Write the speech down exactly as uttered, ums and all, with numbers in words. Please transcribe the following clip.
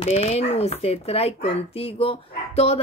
Venus te trae contigo toda.